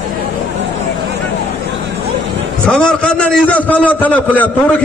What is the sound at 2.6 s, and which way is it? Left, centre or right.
A man's voice, centre.